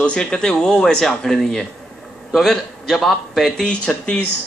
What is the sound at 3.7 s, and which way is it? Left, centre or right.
Speech, left.